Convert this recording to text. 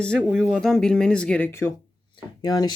O yuvadan bilmeniz gerekiyor. Yani.